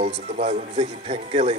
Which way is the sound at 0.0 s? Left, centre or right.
Right.